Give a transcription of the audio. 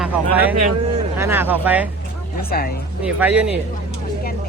ของไฟ หน้าของไฟ ไม่ใส่ นี่ไฟอยู่นี่